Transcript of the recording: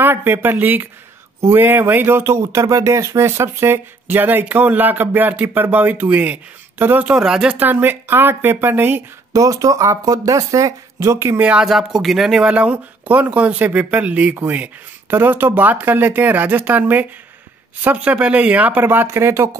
8 paper leak हुए हैं। वहीं दोस्तों उत्तर प्रदेश में सबसे ज़्यादा 51 लाख अभ्यर्थी प्रभावित हुए हैं। तो दोस्तों राजस्थान में 8 पेपर नहीं दोस्तों आपको 10 है, जो कि मैं आज आपको गिनाने वाला हूं कौन कौन से पेपर लीक हुए हैं। तो दोस्तों बात कर लेते हैं राजस्थान में। सबसे पहले यहाँ पर बात करें तो।